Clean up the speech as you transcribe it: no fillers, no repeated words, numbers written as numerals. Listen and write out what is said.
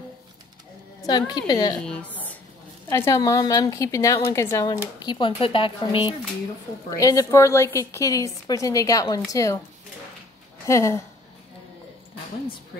So I'm keeping it. I told Mom I'm keeping that one because I want to keep one put back for me. Those are beautiful bracelets. And the four-legged kitties pretend they got one too. That one's pretty.